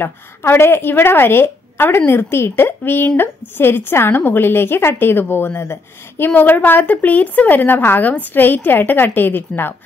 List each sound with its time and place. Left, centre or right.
0.0 s a woman's voice: left